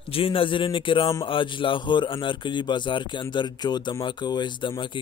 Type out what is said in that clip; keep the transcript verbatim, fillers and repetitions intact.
जी नाज़रीन किराम, आज लाहौर अनारकली बाज़ार के अंदर जो धमाका हुआ, इस धमाके।